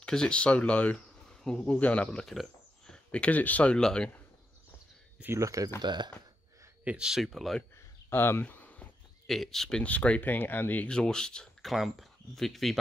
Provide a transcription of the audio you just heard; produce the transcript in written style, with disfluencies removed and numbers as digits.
Because it's so low, we'll go and have a look at it. Because it's so low, if you look over there, it's super low. It's been scraping, and the exhaust clamp,